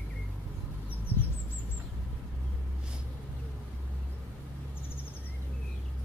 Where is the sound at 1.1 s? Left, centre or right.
Right.